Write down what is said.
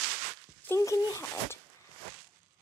Think in your head.